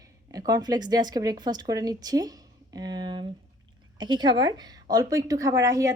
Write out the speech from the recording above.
Cornflakes দিয়ে আজকে breakfast করে নিচ্ছি। একই খাবার, অল্প একটু খাবার আহিয়া।